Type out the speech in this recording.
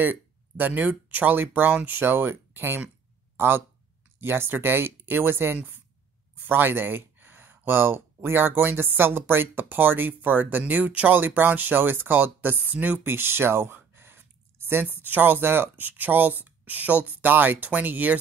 The new Charlie Brown show came out yesterday. It was in Friday. Well, we are going to celebrate the party for the new Charlie Brown show. It's called The Snoopy Show. Since Charles Schulz died 20 years